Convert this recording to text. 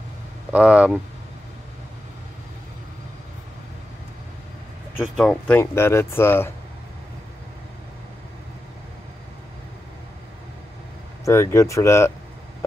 Just don't think that it's very good for that.